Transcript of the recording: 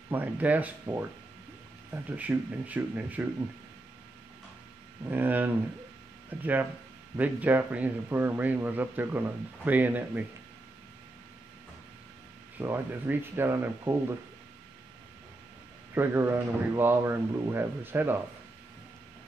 My gas port after shooting and shooting and shooting. And a big Japanese Imperial Marine was up there going to bayonet me. So I just reached down and pulled the trigger on the revolver and blew half his head off.